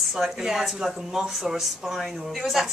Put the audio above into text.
Like, it reminds me of like a moth or a spine or a It was.